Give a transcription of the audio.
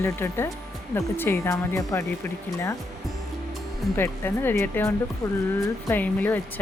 ഇട്ടിട്ട് ഇതൊക്കെ ചെയ്താൽ മതി, അപ്പോൾ അടി പിടിക്കില്ല. പെട്ടെന്ന് കരിയട്ടെ കൊണ്ട് ഫുൾ ഫ്ലെയിമിൽ വെച്ച.